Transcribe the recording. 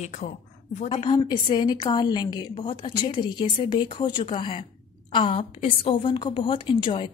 हो वो। अब हम इसे निकाल लेंगे। बहुत अच्छे तरीके से बेक हो चुका है। आप इस ओवन को बहुत इंजॉय।